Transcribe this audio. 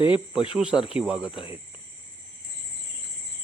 ते पशुसारखी वागत आहेत.